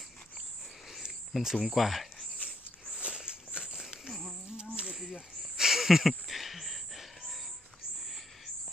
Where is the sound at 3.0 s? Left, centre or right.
Right.